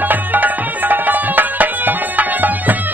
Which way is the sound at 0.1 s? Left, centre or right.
Right.